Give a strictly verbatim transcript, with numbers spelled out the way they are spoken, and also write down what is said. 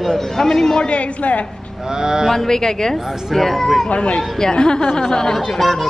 How many more days left? Uh, One week, I guess. yeah. I still have one week. One week. Yeah.